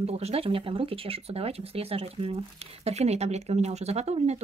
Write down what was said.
Долго ждать, у меня прям руки чешутся. Давайте быстрее сажать. Торфяные таблетки у меня уже заготовлены.